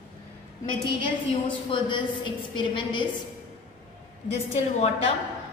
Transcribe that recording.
Materials used for this experiment is distilled water,